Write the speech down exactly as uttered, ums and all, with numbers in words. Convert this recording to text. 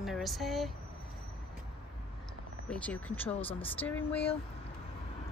Mirrors here, radio controls on the steering wheel.